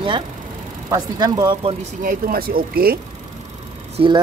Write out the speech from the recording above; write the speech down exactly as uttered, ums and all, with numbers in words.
Pastikan bahwa kondisinya itu masih oke. Sila.